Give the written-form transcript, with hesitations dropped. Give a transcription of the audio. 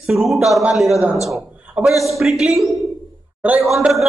रुटहरूमा लिएर जान्छौँ। अब यो स्प्रिङ्कलिङ र यो।